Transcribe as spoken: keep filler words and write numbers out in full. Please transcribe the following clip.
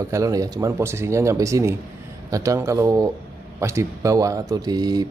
Galon ya, cuman posisinya nyampe sini. Kadang kalau pas di bawah atau di